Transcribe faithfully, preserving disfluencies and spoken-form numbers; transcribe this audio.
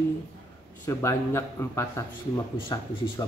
Sebanyak empat ratus lima puluh satu siswa.